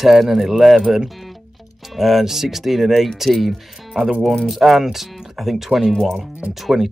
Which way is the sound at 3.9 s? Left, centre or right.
Centre.